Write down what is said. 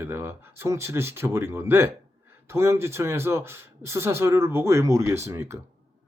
송치를 시켜버린 건데 통영지청에서 수사 서류를 보고 왜 모르겠습니까?